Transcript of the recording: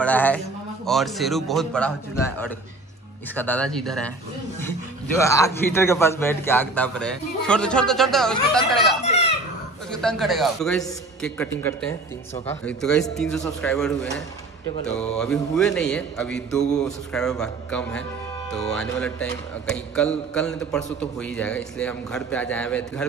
बड़ा है और शेरू बहुत बड़ा हो चुका है और इसका दादाजी इधर हैं जो आग हीटर के पास बैठ के आग ताप रहे हैं। छोड़ दो छोड़ दो छोड़ दो, उसको तंग करेगा, उसको तंग करेगा। तो guys cake cutting करते हैं 300 का। तो गाइस 300 सब्सक्राइबर हुए हैं, तो अभी हुए नहीं है, अभी 2 सब्सक्राइबर कम है। तो आने वाला टाइम कहीं कल नहीं तो परसों तो हो ही जाएगा, इसलिए हम घर पे आज आए हुए थे। घर।